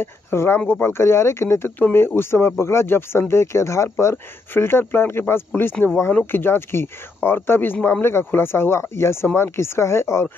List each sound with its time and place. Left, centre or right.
0.0 s speech: left